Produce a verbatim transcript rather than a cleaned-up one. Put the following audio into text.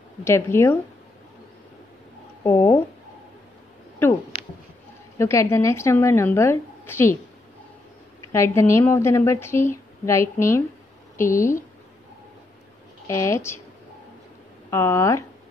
W O two. Look at the next number, number three. Write the name of the number three. Write name T H R.